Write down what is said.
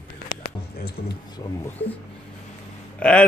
Semmoista.